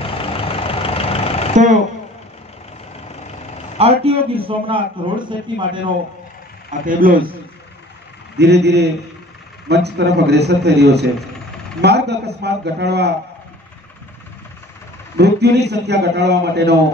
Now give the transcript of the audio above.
તો RTO Gir Somnath road safety માટેનો આ ટેબ્લો ધીરે ધીરે મંચ તરફ અગ્રેસર થઈ રહ્યો છે. માર્ગ અકસ્માત ઘટાડવા, મૃત્યુની સંખ્યા ઘટાડવા માટેનો.